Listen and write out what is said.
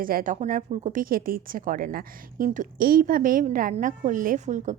যায়, তখন আর ফুলকপি খেতে ইচ্ছে করে না। কিন্তু এইভাবে রান্না করলে ফুলকপি।